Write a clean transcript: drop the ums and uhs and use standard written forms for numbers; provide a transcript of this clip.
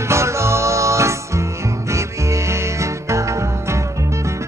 Sin vivienda.